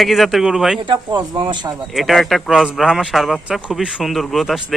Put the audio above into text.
কি জাতের গরু ভাই? এটা ক্রস ব্রাহ্মা ষাঁড় বাচ্চা। এটা একটা ক্রস ব্রাহ্মা ষাঁড় বাচ্চা, খুবই সুন্দর গ্রোথ আসছে।